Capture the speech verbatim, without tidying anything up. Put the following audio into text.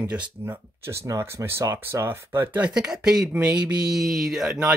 Just, just knocks my socks off. But I think I paid maybe uh, not